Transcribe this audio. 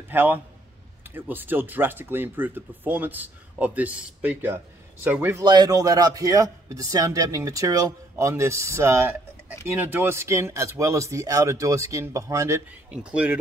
Power, it will still drastically improve the performance of this speaker. So we've layered all that up here with the sound dampening material on this inner door skin as well as the outer door skin behind it, included.